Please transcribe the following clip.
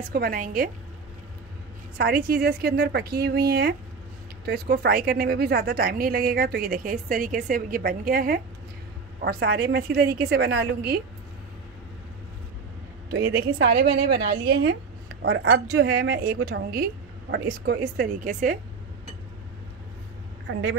इसको बनाएंगे। सारी चीज़ें इसके अंदर पकी हुई हैं, तो इसको फ्राई करने में भी ज़्यादा टाइम नहीं लगेगा। तो ये देखिए इस तरीके से ये बन गया है और सारे मैं इसी तरीके से बना लूँगी। तो ये देखिए सारे मैंने बना लिए हैं और अब जो है मैं एक उठाऊँगी और इसको इस तरीके से अंडे में।